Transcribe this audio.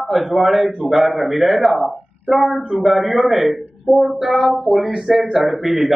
અજવાળે જુગાર રમી રહેલા ત્રણ જુગારીઓને બોરતળાવ પોલીસે ઝડપી લીધા.